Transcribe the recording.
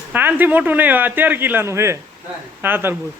આનથી મોટું નહીં, આ 13 કિલાનું છે આ તરબૂચ.